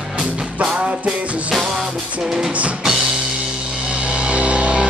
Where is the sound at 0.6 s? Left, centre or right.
Right.